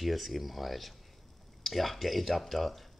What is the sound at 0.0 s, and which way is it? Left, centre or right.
Speech, centre.